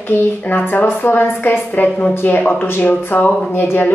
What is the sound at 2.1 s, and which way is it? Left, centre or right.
Speech, left.